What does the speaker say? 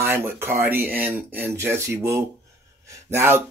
With Cardi and Jessie Woo. Now,